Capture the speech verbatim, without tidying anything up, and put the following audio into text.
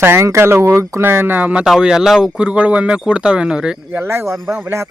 ಸಾಯಂಕಾಲ ಹೋಗಿ ಏನ ಮತ್ತು ಅವು ಎಲ್ಲ ಕುರಿಗಳು ಒಮ್ಮೆ ಕೂಡ್ತಾವೇನೋ ರೀ? ಎಲ್ಲ ಒಬ್ಬ ಒಲೆ.